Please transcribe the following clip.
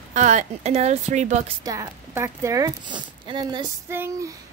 Another 3 books back there. And then this thing.